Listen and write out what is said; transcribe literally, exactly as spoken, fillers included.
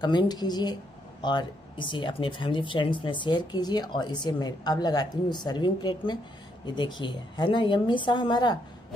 Comment कीजिए और इसे अपने फैमिली फ्रेंड्स में शेयर कीजिए। और इसे मैं अब लगाती हूँ सर्विंग प्लेट में। ये देखिए, है ना यम्मी सा हमारा।